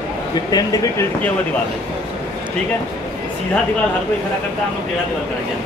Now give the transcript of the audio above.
ये 10 degree tilt किया हुआ दीवार है, ठीक है। सीधा दीवार हर कोई खड़ा करता है, हम लोग टेढ़ा दीवार खड़ा किया।